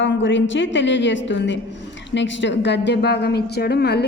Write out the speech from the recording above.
గురించి తెలియజేస్తుంది. నెక్స్ట్ గద్య భాగం ఇచ్చాడు. మళ్ళీ.